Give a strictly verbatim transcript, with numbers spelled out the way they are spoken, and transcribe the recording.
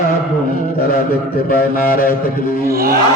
তারা দেখতে পায়। নারায়ে তাকবীর।